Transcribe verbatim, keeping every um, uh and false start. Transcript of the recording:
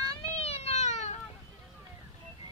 Amina.